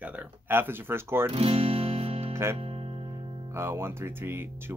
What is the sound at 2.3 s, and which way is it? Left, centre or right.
Speech, right.